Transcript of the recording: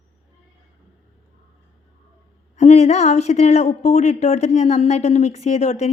അങ്ങനെ ഇത് ആവശ്യത്തിനുള്ള ഉപ്പ് കൂടി ഇട്ട് കൊടുത്തിട്ട് ഞാൻ നന്നായിട്ടൊന്ന് മിക്സ് ചെയ്ത് കൊടുത്തതിന്.